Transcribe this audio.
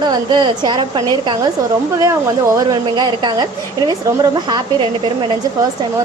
வந்து சேர் அப் பண்ணியிருக்காங்க. ஸோ ரொம்பவே அவங்க வந்து ஓவர்வெல்மிங்காக இருக்காங்க. எனிவேஸ் ரொம்ப ரொம்ப ஹாப்பி, ரெண்டு பேரும் இணைஞ்சு ஃபர்ஸ்ட் டைம்.